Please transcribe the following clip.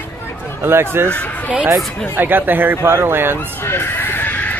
Alexis, I got the Harry Potter lands.